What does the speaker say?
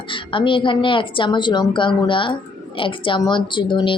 আমি এখানে 1 চামচ লঙ্কা গুঁড়া, 1 চামচ ধনে।